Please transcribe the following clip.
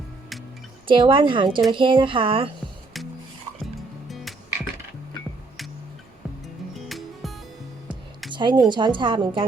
เจลว่านหางจระเข้นะคะ ใช้ 1 ช้อนชาเหมือนกัน